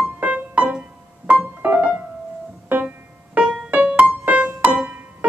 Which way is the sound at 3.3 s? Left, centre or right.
Centre.